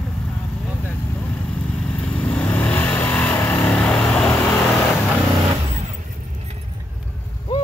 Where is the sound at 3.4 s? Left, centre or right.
Left.